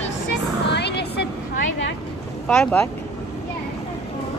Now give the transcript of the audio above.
It said pie and it said pie back. Pie back? Yeah, it said pie.